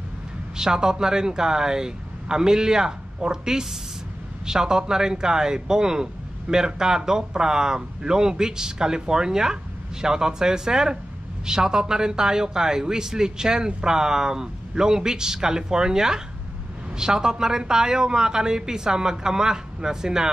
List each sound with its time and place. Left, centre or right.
0.6 s a man's voice: centre